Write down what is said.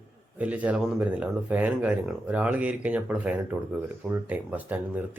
വലിയ ചിലവൊന്നും വരുന്നില്ല. അതുകൊണ്ട് ഫാനും കാര്യങ്ങളും ഒരാൾ കയറി കഴിഞ്ഞാൽ അപ്പോൾ ഫാൻ ഇട്ട് കൊടുക്കും ഇവർ full time bus സ്റ്റാൻഡിൽ നിർത്തി.